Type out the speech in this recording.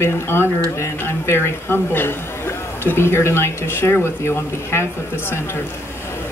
Been honored and I'm very humbled to be here tonight to share with you on behalf of the center.